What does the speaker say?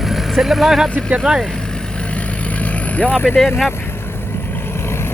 เสร็จเรียบร้อยครับ 17 ไร่ เดี๋ยวเอาไปเดนครับ